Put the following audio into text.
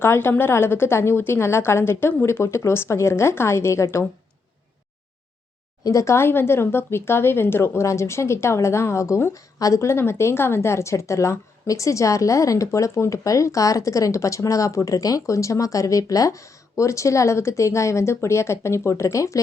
1/4 tumbler அளவுக்கு தண்ணி ஊற்றி நல்லா கலந்துட்டு மூடி போட்டு க்ளோஸ் பண்ணிடுங்க. காய் வேகட்டும். இந்த காய் வந்து ரொம்ப குவிக்காகவே வெந்துடும். ஒரு 5 நிமிஷம் கிட்ட அவ்வளோதான் ஆகும். அதுக்குள்ளே நம்ம தேங்காய் வந்து அரைச்சி எடுத்துடலாம். மிக்சி ஜாரில் 2 போல் பூண்டு பல், காரத்துக்கு 2 பச்சை மிளகா போட்டிருக்கேன். கொஞ்சமாக கருவேப்பிலை, ஒரு சில்லு அளவுக்கு தேங்காயை வந்து பொடியாக கட் பண்ணி போட்டிருக்கேன்.